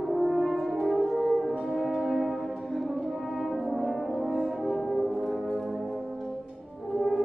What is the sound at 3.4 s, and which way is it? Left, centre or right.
Brass instrument, centre.